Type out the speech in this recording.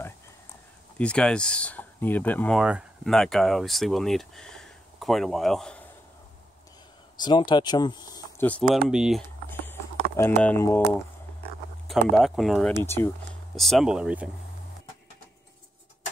These guys need a bit more, and that guy obviously will need quite a while. So don't touch them, just let them be, and then we'll come back when we're ready to assemble everything.